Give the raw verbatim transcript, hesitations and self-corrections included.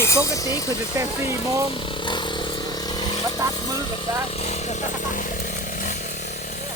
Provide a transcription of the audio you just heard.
ปกติคือตั้งแต่สี่โมง มาตัดมือกันซะ.